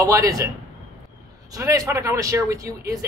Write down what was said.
What is it? So today's product I want to share with you is